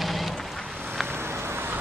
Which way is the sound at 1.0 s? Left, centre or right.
Right.